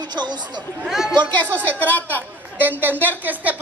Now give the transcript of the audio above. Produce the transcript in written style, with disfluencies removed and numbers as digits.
Mucho gusto, porque eso se trata, de entender que este